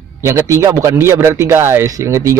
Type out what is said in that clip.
Yang ketiga bukan dia berarti guys. Yang ketiga.